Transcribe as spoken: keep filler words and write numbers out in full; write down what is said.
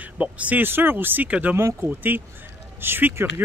Bon, c'est sûr aussi que de mon côté, je suis curieux.